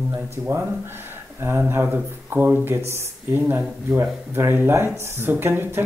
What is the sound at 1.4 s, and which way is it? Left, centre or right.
Speech, right.